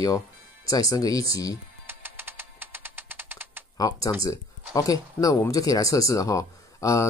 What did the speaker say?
哦，再升个一级。好，这样子，OK，那我们就可以来测试了哈。